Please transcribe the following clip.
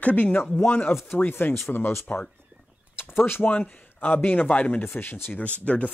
Could be one of three things for the most part. First one being a vitamin deficiency. They're